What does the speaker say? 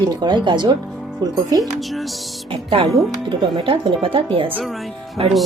3 কড়াই গাজর, ফুলকপি, একটা আলু, দুটো টমেটো, ধনেপাতা, পেঁয়াজ। আর নিয়ে